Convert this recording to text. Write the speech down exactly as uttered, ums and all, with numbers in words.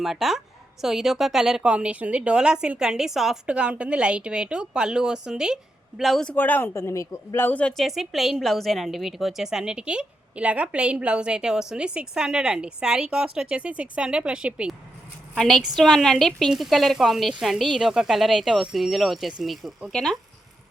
అనమాట. సో ఇది ఒక కలర్ కాంబినేషన్ ఉంది. డోలా సిల్క్ అండి, సాఫ్ట్గా ఉంటుంది, లైట్ వెయిట్. పళ్ళు వస్తుంది, బ్లౌజ్ కూడా ఉంటుంది మీకు. బ్లౌజ్ వచ్చేసి ప్లెయిన్ బ్లౌజేనండి. వీటికి వచ్చేసి అన్నిటికీ ఇలాగా ప్లెయిన్ బ్లౌజ్ అయితే వస్తుంది. సిక్స్ హండ్రెడ్ అండి. శారీ కాస్ట్ వచ్చేసి six hundred plus shipping. And next one అండి, pink colour combination అండి. ఇది ఒక కలర్ అయితే వస్తుంది ఇందులో వచ్చేసి మీకు, ఓకేనా?